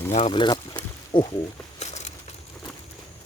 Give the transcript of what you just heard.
ยาวไปเลยครับ โอ้โห